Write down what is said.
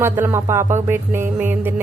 మధ్యలో మా పాపకు పెట్టినాయి, మేము తిన్న.